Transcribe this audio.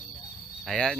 Ayan.